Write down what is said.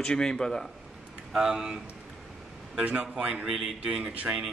What do you mean by that? There's no point really doing a training.